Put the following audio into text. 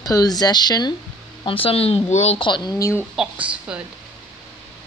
Possession on some world called New Oxford.